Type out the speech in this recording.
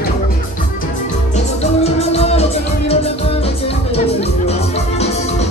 Cuando se lo jaló, que me miró la cara y que me lo.